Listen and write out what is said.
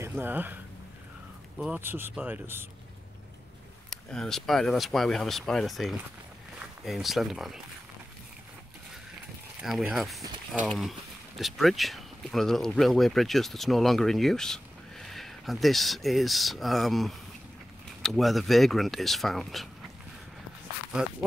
In there, lots of spiders. And a spider, that's why we have a spider theme in Slenderman. And we have this bridge, one of the little railway bridges that's no longer in use. And this is where the vagrant is found. But